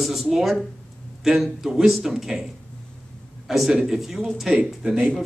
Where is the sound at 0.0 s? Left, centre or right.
Centre.